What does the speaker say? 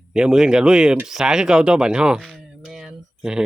เดี๋ยวมื้ออื่นก็ลุยสาคือเก่าตัวบัดเฮา เออแม่น